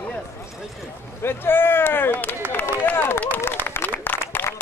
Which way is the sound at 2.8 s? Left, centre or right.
Left.